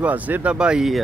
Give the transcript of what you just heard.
Juazeiro da Bahia.